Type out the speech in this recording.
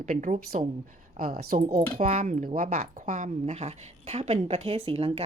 เป็นรูปทรงโอคว่ำหรือว่าบาทคว่ำนะคะ ถ้าเป็นประเทศศรีลังกา